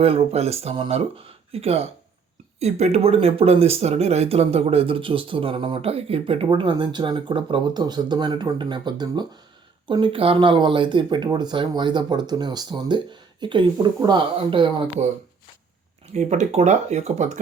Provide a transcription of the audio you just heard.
రూపాయలు ఇస్తామన్నారు. ఇక ఈ పెట్టుబడిని ఎప్పుడు అందిస్తారని రైతులంతా కూడా ఎదురు చూస్తున్నారన్నమాట. ఇక ఈ పెట్టుబడిని అందించడానికి కూడా ప్రభుత్వం సిద్ధమైనటువంటి నేపథ్యంలో కొన్ని కారణాల వల్ల అయితే ఈ పెట్టుబడి సాయం వాయిదా పడుతూనే వస్తుంది. ఇక ఇప్పుడు కూడా అంటే మనకు ఇప్పటికి కూడా ఈ యొక్క పథకం.